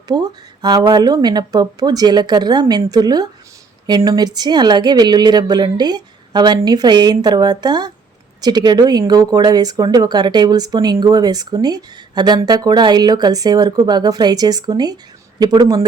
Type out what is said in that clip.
ఆవాలు, మినప్పప్పు, జీలకర్ర, మెంతులు, ఎండుమిర్చి, అలాగే వెల్లుల్లి రెబ్బలండి. అవన్నీ ఫ్రై అయిన తర్వాత చిటికెడు ఇంగువ కూడా వేసుకోండి. ఒక అర టేబుల్ స్పూన్ ఇంగువ వేసుకుని అదంతా కూడా ఆయిల్లో కలిసే వరకు బాగా ఫ్రై చేసుకుని ఇప్పుడు ముందు.